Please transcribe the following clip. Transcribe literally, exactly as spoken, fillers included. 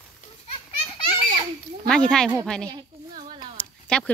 มาสิถ่ายรูปให้นี่ ให้กูเมื่อว่าเราอ่ะ จับขึ้น.